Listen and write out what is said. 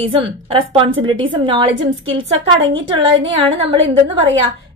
റെസ്പോൺസിബിലിറ്റീസും നോളജും സ്കിൽസും ഒക്കെ അടങ്ങിയിട്ടുള്ളതിനെയാണ് നമ്മൾ എന്തെന്ന് പറയാ?